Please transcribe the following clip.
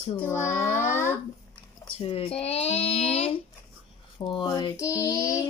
12, 13, 14.